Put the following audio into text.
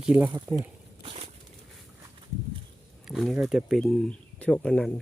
กินแล้วครับเนี่ย อันนี้ก็จะเป็นโชคอนันต์